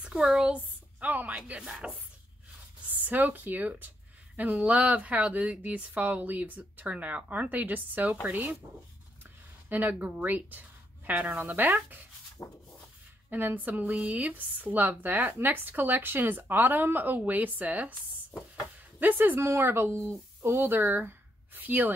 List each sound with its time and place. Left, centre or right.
0.0 s speech: centre
0.5 s a woman's voice: right
2.9 s speech: right
9.7 s a woman's voice: right
12.4 s a sound: left
13.3 s a woman's voice: right
18.9 s a woman's voice: right